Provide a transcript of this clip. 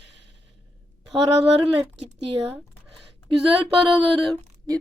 Paralarım hep gitti ya. Güzel paralarım.